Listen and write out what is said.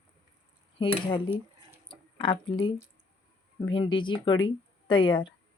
ही झाली आपली भेंडीची कढी तयार.